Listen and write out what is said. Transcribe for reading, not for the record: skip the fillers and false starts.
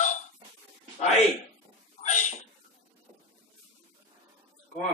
Aí.